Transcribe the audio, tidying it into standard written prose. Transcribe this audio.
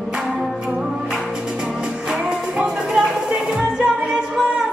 もっとクラップしていきましょう。お願いします。